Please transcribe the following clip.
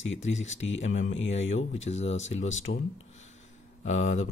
360mm AIO, which is a Silverstone. The